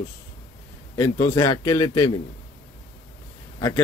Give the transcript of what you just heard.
Entonces, ¿a qué le temen? ¿A qué